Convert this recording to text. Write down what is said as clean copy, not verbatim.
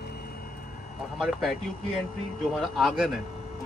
और हमारे पैटियो की एंट्री जो हमारा आंगन है।